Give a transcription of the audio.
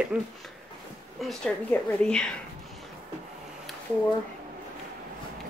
I'm starting to get ready for